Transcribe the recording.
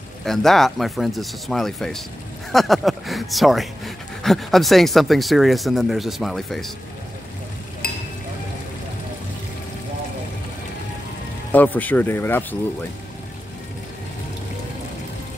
And that, my friends, is a smiley face. Sorry. I'm saying something serious and then there's a smiley face. Oh, for sure, David. Absolutely.